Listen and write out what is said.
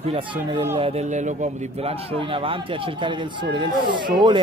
Qui l'azione del Lokomotiv, lancio in avanti a cercare Del Sole, Del Sole.